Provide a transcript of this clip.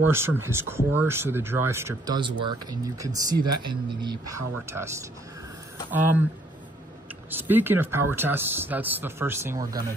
Force from his core, so the DriveStrip does work, and you can see that in the power test. Speaking of power tests, that's the first thing we're gonna